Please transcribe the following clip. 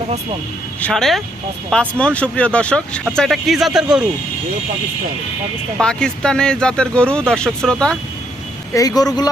5.5 মণ। সুপ্রিয় দর্শক, আচ্ছা এটা কি জাতের গরু? পাকিস্তানি জাতের গরু। দর্শক শ্রোতা, এই গরুগুলো।